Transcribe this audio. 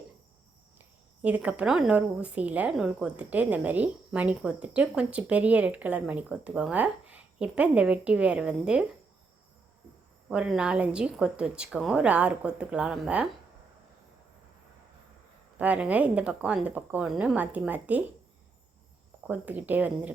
இதுக்கப்புறம் இன்னொரு ஊசியில் நூல் கோத்துட்டு இந்த மாதிரி மணி கோத்துட்டு கொஞ்சம் பெரிய ரெட் கலர் மணி கோத்துக்கோங்க. இப்போ இந்த வெட்டி வேர் வந்து ஒரு 4-5 கொத்து வச்சுக்கோங்க. ஒரு 6 கொத்துக்கலாம் நம்ம. பாருங்கள், இந்த பக்கம் அந்த பக்கம் ஒன்று மாற்றி மாற்றி கொத்துக்கிட்டே வந்துருங்க.